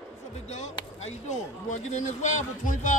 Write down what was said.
What's up, big dog? How you doing? You want to get in this raffle? 25.